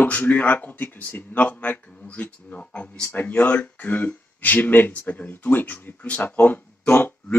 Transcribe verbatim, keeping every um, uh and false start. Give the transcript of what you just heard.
Donc je lui ai raconté que c'est normal que mon jeu était en, en espagnol, que j'aimais l'espagnol et tout, et que je voulais plus apprendre dans le.